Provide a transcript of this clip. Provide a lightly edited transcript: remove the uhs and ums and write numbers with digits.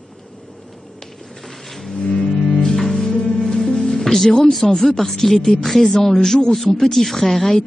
Jérôme s'en veut parce qu'il était présent le jour où son petit frère a été